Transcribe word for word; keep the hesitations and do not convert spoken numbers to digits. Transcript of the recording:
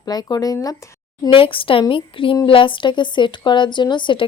Apply করে নিলাম। Next আমি ক্রিম ব্লাশটাকে সেট করার জন্য সেটা।